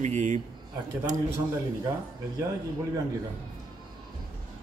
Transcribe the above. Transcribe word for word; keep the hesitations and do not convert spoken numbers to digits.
Αρκετά μιλούσαν τα ελληνικά παιδιά και οι υπόλοιποι αγγλικά.